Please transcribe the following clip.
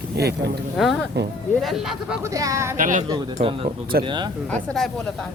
एक मिनिट. त्यांनाच बघू द्या, त्यांनाच बघू द्या. असं नाही बोलत आम्ही.